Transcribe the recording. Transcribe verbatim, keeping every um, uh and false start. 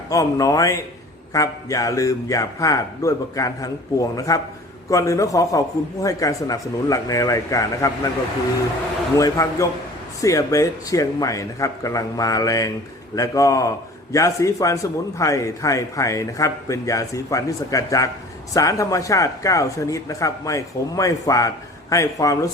อ้อมน้อยครับ อย่าลืมอย่าพลาดด้วยประการทั้งปวงนะครับ ก่อนอื่นต้องขอขอบคุณผู้ให้การสนับสนุนหลักในรายการนะครับ นั่นก็คือมวยพักยกเสี่ยเบสเชียงใหม่นะครับกำลังมาแรง และก็ยาสีฟันสมุนไพรไทยไผ่นะครับ เป็นยาสีฟันที่สกัดจากสารธรรมชาติ เก้า ชนิดนะครับ ไม่ขมไม่ฝาดให้ความรู้